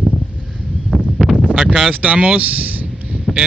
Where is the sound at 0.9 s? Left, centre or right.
Centre.